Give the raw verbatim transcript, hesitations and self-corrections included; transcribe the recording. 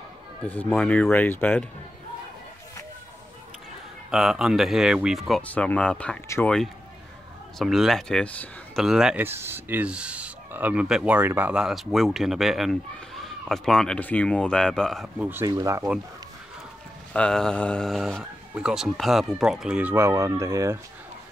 This is my new raised bed. Uh, under here we've got some uh, pak choi, some lettuce. The lettuce is, I'm a bit worried about that, that's wilting a bit, and I've planted a few more there, but we'll see with that one. Uh, we've got some purple broccoli as well under here.